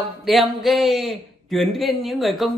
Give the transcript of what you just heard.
Đem cái chuyển cái những người công.